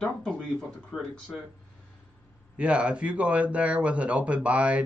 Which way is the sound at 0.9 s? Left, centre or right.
Centre.